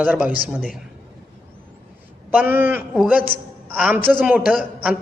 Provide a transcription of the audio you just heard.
2022मध्ये. पण उगाच आमचंच मोठं आणि.